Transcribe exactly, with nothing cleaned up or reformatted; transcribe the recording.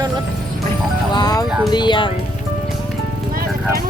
ว้าวทุเรียน นะครับ